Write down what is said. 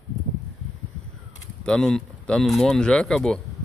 Tá no nono já, acabou?